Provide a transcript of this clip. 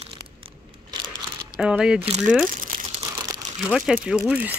Alors là, il y a du bleu. Je vois qu'il y a du rouge.